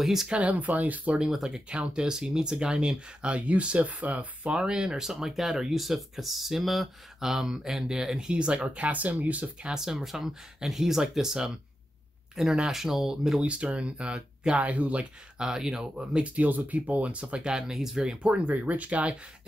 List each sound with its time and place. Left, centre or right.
0.0 s speech: centre
0.3 s speech: right
1.5 s speech: right
4.6 s speech: centre
8.7 s speech: right
9.8 s speech: centre
13.4 s speech: right
15.3 s speech: centre
16.3 s speech: right; by 18.3 s centre
18.3 s speech: right